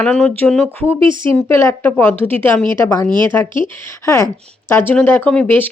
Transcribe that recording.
বানানোর জন্য খুবই সিম্পল একটা পদ্ধতিতে আমি এটা বানিয়ে থাকি। হ্যাঁ, তার জন্য দেখো আমি বেশ।